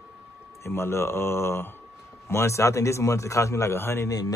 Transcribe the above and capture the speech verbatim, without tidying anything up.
In my little uh months, I think this month it cost me like a hundred and.